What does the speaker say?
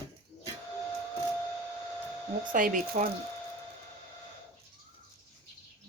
หมกใส่เบคอน